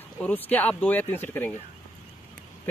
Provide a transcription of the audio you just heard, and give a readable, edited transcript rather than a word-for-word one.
और उसके आप 2 या 3 सेट करेंगे।